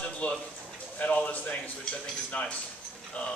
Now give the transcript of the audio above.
Look at all those things, which I think is nice.